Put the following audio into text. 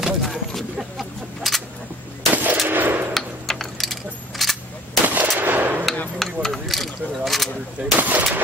You may want to reconsider. I don't know whether.